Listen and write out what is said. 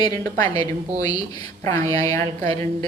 പേരുണ്ട്, പലരും പോയി, പ്രായമായ ആൾക്കാരുണ്ട്.